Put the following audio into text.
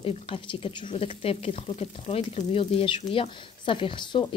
يبقى فتي. كتشوفوا داك الطيب كتدخلوا غير ديك البيوضيه شوية صافي، خصو.